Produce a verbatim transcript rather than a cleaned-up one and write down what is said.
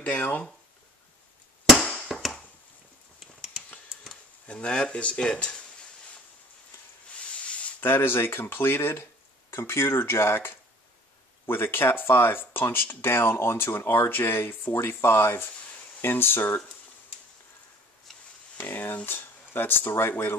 Down, and that is it. That is a completed computer jack with a cat five punched down onto an R J forty-five insert, and that's the right way to